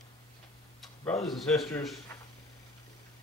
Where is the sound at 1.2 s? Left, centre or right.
Centre.